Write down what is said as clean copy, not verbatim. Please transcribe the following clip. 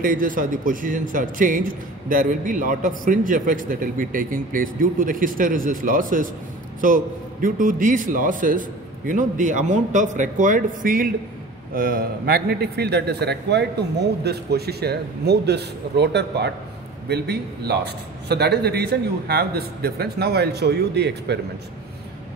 Voltages or the positions are changed, there will be lot of fringe effects that will be taking place due to the hysteresis losses. So due to these losses, the amount of required field, magnetic field that is required to move this position, move this rotor part will be lost. So that is the reason you have this difference. Now I'll show you the experiments.